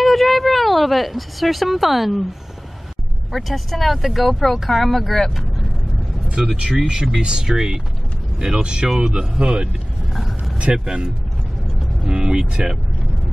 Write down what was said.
Go drive around a little bit, just for some fun. We're testing out the GoPro Karma Grip. So the tree should be straight. It'll show the hood tipping when we tip.